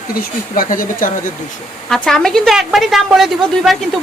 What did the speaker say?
30 piece রাখা যাবে 4200। আচ্ছা, আমি কিন্তু একবারই দাম বলে দিব, দুইবার কিন্তু।